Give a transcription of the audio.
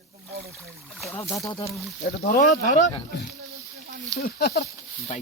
এটা ধরো ধরো।